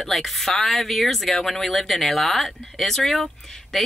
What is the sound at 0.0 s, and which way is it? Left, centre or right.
A woman's voice, centre.